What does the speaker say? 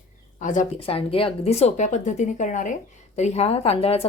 आज आपण सांडगे अगदी सोप्या पद्धतीने करणार आहे. तर ह्या तांदळाचा.